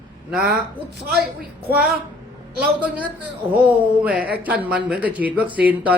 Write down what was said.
นะอุดซ้ายอุดขวา เราต้องอย่างนั้นโอ้โหแหม action มันเหมือนกับฉีดวัคซีนตอน